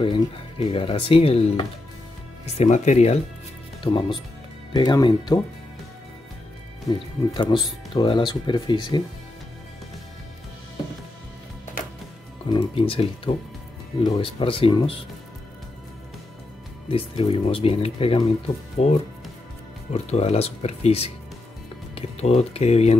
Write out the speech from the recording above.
Pueden agregar así este material. Tomamos pegamento, miren, untamos toda la superficie con un pincelito, lo esparcimos, distribuimos bien el pegamento por toda la superficie, que todo quede bien.